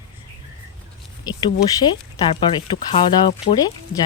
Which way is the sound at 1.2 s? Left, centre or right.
Centre.